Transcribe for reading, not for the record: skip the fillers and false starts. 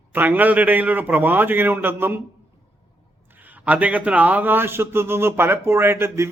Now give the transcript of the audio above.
തങ്ങളുടെ ഇടയിൽ ഒരു പ്രവാചകനുണ്ടെന്നും അദ്ദേഹത്തിന് ആകാശത്തു നിന്ന് പലപ്പോഴായിട്ട്